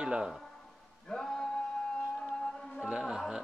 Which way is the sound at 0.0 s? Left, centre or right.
Right.